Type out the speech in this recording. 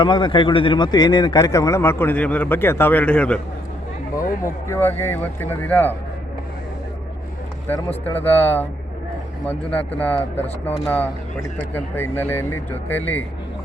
ಕ್ರಮ ಕೈಗೊಂಡಿದ್ದೀರಿ ಮತ್ತು ಏನೇನು ಕಾರ್ಯಕ್ರಮಗಳನ್ನ ಮಾಡ್ಕೊಂಡಿದ್ದೀರಿ ಎಂಬುದರ ಬಗ್ಗೆ ತಾವೆರಡು ಹೇಳಬೇಕು. ಬಹು ಮುಖ್ಯವಾಗಿ ಇವತ್ತಿನ ದಿನ ಧರ್ಮಸ್ಥಳದ ಮಂಜುನಾಥನ ದರ್ಶನವನ್ನು ಪಡಿತಕ್ಕಂಥ ಹಿನ್ನೆಲೆಯಲ್ಲಿ, ಜೊತೆಯಲ್ಲಿ.